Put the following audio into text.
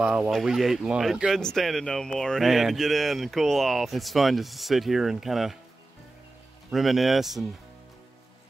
While we ate lunch. He couldn't stand it no more. He had to get in and cool off. It's fun just to sit here and kind of reminisce and